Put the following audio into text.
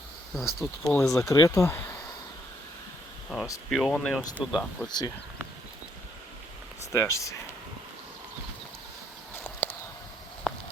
Ось тут поле закрито. А ось піони ось туди, по цій стежці.